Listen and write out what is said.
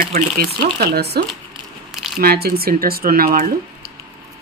అటువంటి పీస్లో colours matchings interest ఉన్న వాళ్ళు.